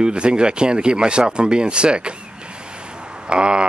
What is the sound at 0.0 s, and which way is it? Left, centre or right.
Speech, right.